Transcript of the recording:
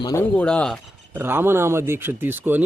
మనం కూడా రామనామ దీక్ష తీసుకొని.